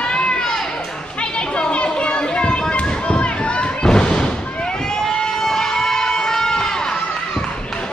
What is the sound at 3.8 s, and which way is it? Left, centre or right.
Music, centre.